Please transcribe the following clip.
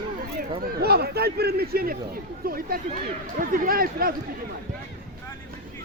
Вова, стань перед м'ячем, як стінку. Все, і так і стій. Розіграєш, сразу піднімай.